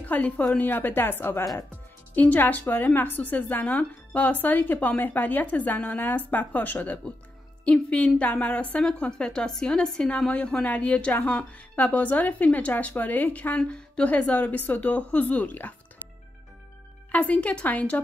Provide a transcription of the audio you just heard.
کالیفرنیا به دست آورد. این جشنواره مخصوص زنان و آثاری که با محوریت زنان است برپا شده بود. این فیلم در مراسم کنفدراسیون سینمای هنری جهان و بازار فیلم جشنواره کن 2022 حضور یافت. از اینکه تا اینجا.